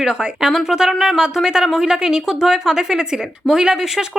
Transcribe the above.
হয়। এমন প্রতারণার মাধ্যমে তারা মহিলাকে নিখুঁতভাবে ফাঁদে ফেলেছিলেন। মহিলা বিশ্বাস।